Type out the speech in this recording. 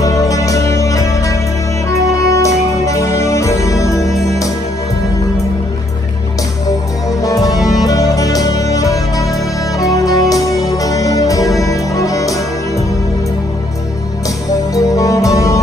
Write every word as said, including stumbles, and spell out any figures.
(no speech)